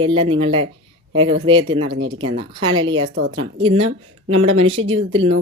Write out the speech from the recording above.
എല്ലാം നിങ്ങളുടെ ഹൃദയത്തിൽ നിറഞ്ഞിരിക്കുന്ന. ഹല്ലേലൂയ, സ്തോത്രം. ഇന്ന് നമ്മുടെ മനുഷ്യജീവിതത്തിൽ.